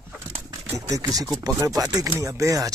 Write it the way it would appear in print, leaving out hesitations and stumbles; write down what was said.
देखते किसी को पकड़ पाते कि नहीं। अबे आज।